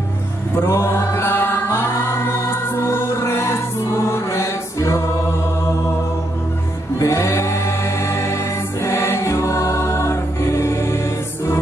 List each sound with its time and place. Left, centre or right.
0.6 s chant: left
7.0 s music: left